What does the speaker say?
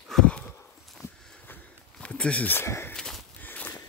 But this is